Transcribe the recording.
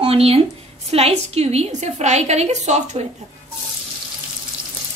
Onion slice की हुई, उसे फ्राई करेंगे सॉफ्ट हुए तक।